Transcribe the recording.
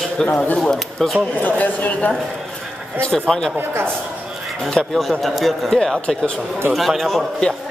No, this one. This one? It's good pineapple. Tapioca? Tapioca. Yeah, I'll take this one. Oh, pineapple? Yeah.